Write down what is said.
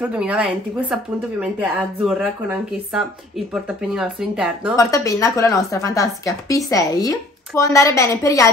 2020. Questa appunto ovviamente è azzurra con anch'essa il portapennino al suo interno. Portapenna con la nostra fantastica P6. Può andare bene per gli altri.